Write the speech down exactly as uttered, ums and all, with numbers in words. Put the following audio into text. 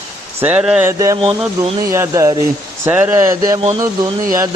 সেরে দে মন দুনিয়াদারি, সেরে দে মন দুনিয়া।